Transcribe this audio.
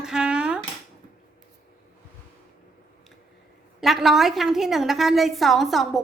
คะ หลักร้อยครั้งที่หนึ่งนะคะเลข2 2บวก